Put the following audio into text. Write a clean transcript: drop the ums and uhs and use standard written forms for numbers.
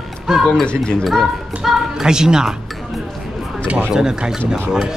复工的心情怎么样？开心啊！哇，真的开心啊！